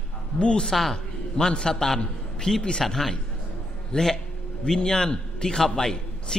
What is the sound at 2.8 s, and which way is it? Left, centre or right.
A man's voice, centre.